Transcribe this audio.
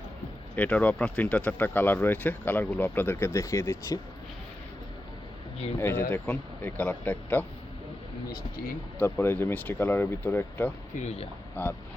এটারও আপনার তিনটা চারটা কালার রয়েছে, কালারগুলো আপনাদেরকে দেখিয়ে দিচ্ছি। এই যে দেখুন, এই কালারটা একটা মিষ্টি, তারপরে এই যে মিষ্টি কালারের ভিতরে একটা, ফিরোজা, আর।